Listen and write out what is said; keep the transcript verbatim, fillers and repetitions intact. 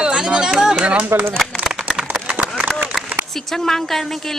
प्रणाम कर लो। शिक्षक मांग करने के लिए।